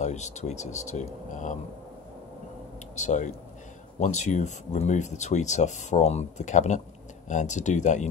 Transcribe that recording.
Those tweeters too. So once you've removed the tweeter from the cabinet, and to do that you